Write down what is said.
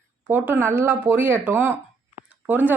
போட்டு நல்லா பொரியட்டும். பொரிஞ்ச.